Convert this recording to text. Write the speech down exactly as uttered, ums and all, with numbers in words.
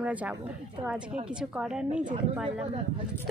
আমরা যাব। তো আজকে কিছু করার নেই, যেতে পারলাম না।